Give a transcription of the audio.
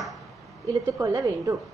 இழுத்துக்கொள்ள வேண்டும்.